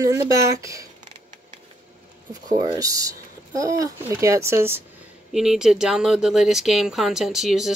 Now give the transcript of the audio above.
In the back, of course. Like, yeah, it says you need to download the latest game content to use this.